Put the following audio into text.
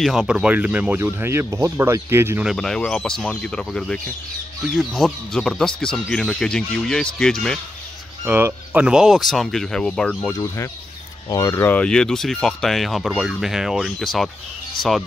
यहाँ पर वाइल्ड में मौजूद हैं। ये बहुत बड़ा केज इन्होंने बनाया हुआ है। आप आसमान की तरफ अगर देखें तो ये बहुत ज़बरदस्त किस्म की इन्होंने केजिंग की हुई है। इस केज में अनवाओ अक़साम के जो है वो बर्ड मौजूद हैं और ये दूसरी फाख्ताएँ यहाँ पर वाइल्ड में हैं और इनके साथ साथ।